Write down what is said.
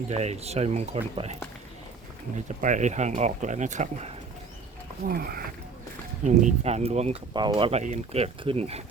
ใหญ่ชัยมงคลไป นี่จะไปทางออกแล้วนะครับ ยังมีการล้วงกระเป๋าอะไรกันเกิดขึ้น